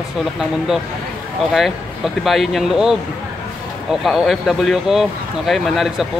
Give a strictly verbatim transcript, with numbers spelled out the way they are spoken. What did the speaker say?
Sulok ng mundo. Okay? Pagtibayin niyang loob. O ka-O F W ko, okay, manalig sa po.